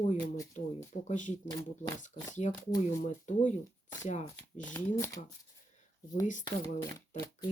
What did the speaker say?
Метою? Покажіть нам, будь ласка, з якою метою ця жінка виставила такий.